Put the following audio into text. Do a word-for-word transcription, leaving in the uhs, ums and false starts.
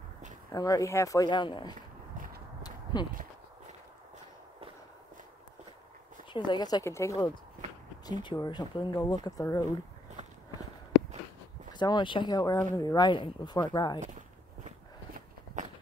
I'm already halfway down there. Hmm. Jeez, I guess I could take a little detour or something and go look up the road. Because I want to check out where I'm going to be riding before I ride.